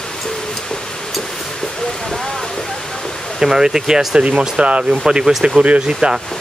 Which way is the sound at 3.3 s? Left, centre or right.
Centre.